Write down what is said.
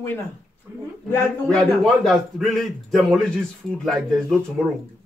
Winner. We are the We are the one that really demolish this food like there's no tomorrow.